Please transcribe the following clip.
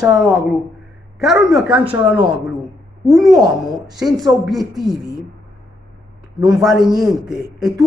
Calhanoglu. Caro il mio Hakan Çalhanoğlu, un uomo senza obiettivi non vale niente e tu